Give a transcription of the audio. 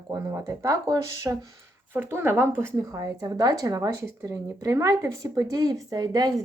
Виконувати. Також фортуна вам посміхається, вдача на вашій стороні. Приймайте всі події в цей день.